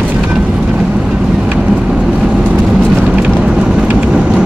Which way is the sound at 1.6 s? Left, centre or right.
Centre.